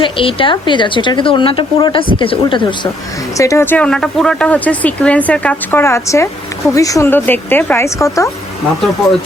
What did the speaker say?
এইটা পেয়ে যাচ্ছে। এটার কিন্তু ওড়নাটা পুরোটা সিকোয়েন্স, উল্টা ধরছো। তো এটা হচ্ছে ওড়নাটা পুরোটা হচ্ছে সিকোয়েন্সের কাজ করা আছে, খুবই সুন্দর দেখতে। প্রাইস কত? মাত্র।